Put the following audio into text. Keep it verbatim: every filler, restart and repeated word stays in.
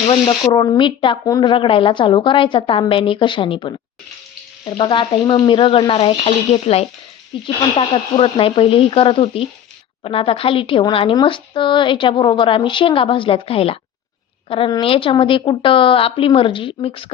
बंद करून मीठ टाकून रगडायला चालू करायचा तांब्याने कशाने पण. तर बघा आता ही मम्मी रगडणार आहे, खाली घेतलाय, तिची पण ताकद पुरत नाही, पहिले ही करत होती पण आता खाली ठेवून. आणि मस्त याच्याबरोबर आम्ही शेंगा भाजल्यात खायला, कारण याच्यामध्ये कुठं आपली मर्जी मिक्स.